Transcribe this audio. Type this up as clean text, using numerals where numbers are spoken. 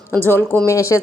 ঝোল কমে এসেছে।